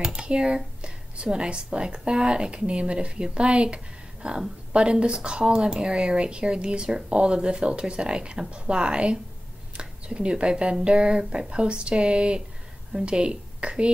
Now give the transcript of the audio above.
Right here. So when I select that, I can name it if you'd like. But in this column area right here, these are all of the filters that I can apply. So I can do it by vendor, by post date, date created.